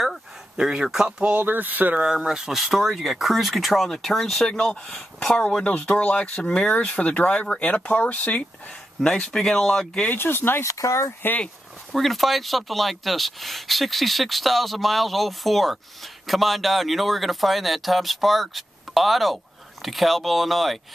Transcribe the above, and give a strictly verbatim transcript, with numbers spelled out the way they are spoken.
There's your cup holders, center armrest with storage. You got cruise control on the turn signal, power windows, door locks, and mirrors for the driver, and a power seat. Nice big analog gauges. Nice car. Hey, we're gonna find something like this. sixty-six thousand miles, oh four. Come on down. You know where we're gonna find that. Tom Sparks Auto, DeKalb, Illinois.